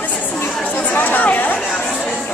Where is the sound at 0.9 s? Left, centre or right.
Left.